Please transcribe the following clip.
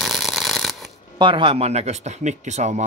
Parhaimman näköistä mikkisaumaa.